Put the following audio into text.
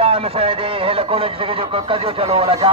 مسئلي تي هيل ڪونه اچي سگهي جو قضيو ٿيل هو.